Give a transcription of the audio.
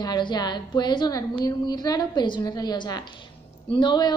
O sea, puede sonar muy, muy raro, pero es una realidad. O sea, no veo.